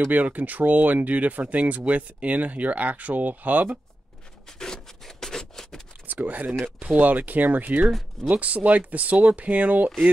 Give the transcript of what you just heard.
You'll be able to control and do different things within your actual hub. Let's go ahead and pull out a camera here. Looks like the solar panel is